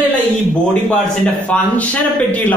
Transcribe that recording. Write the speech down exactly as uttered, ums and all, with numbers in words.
ഈ ബോഡി പാർട്സിന്റെ ഫംഗ്ഷനെ പറ്റിയുള്ള.